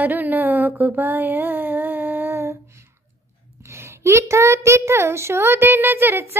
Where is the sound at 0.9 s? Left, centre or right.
Right.